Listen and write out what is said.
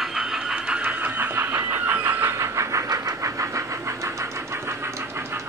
(no speech)